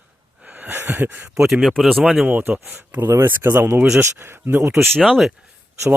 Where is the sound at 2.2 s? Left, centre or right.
Right.